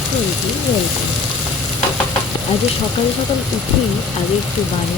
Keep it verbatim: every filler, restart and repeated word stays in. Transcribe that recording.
Welcome. আজ সকাল সকাল উঠেই আগে একটু বানিয়ে।